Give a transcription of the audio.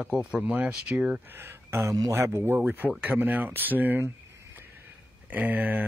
From last year. We'll have a wear report coming out soon. And